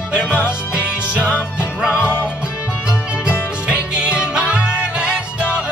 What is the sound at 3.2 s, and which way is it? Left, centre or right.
Music, centre.